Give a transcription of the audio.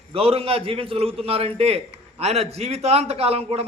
గౌరవంగా జీవించగలుగుతున్నారంటే ఆయన జీవితాంతకాలం కూడా.